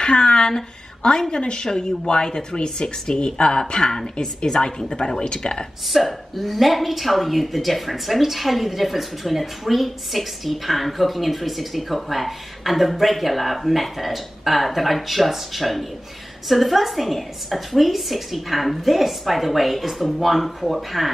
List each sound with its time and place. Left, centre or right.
0.0 s a sound: left
0.5 s speech: left
5.9 s a woman's voice: centre